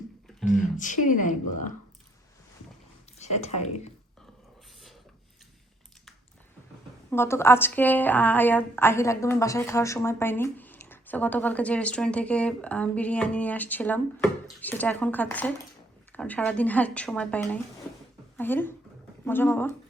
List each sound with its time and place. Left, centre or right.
0.6 s speech: left
3.2 s speech: left
7.1 s a woman's voice: centre